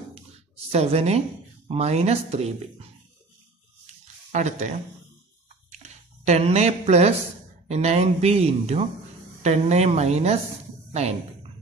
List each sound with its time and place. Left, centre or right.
0.7 s speech: right
4.3 s speech: right
5.7 s a sound: right
7.6 s speech: right